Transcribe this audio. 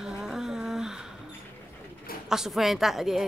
Alltså får jag inte, det